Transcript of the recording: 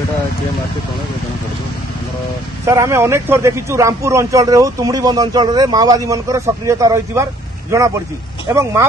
ଏଟା କିଏ ମାରିଛି କ'ଣ ଜଣାପଡ଼ିବ ଆମର। ସାର୍, ଆମେ ଅନେକ ଥର ଦେଖିଛୁ ରାମପୁର ଅଞ୍ଚଳରେ ହଉ, ତୁମୁଡ଼ିବନ୍ଧ ଅଞ୍ଚଳରେ ମାଓବାଦୀମାନଙ୍କର ସକ୍ରିୟତା ରହିଥିବାର ଜଣାପଡ଼ିଛି ଏବଂ।